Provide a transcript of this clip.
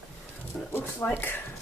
What it looks like.